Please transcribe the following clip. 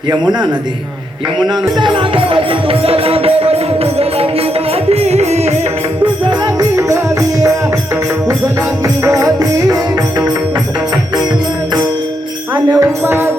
यमुना नदी, यमुना नदी. आणि.